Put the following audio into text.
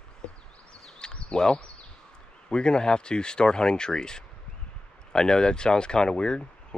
Well, we're gonna have to start hunting trees. I know that sounds kind of weird.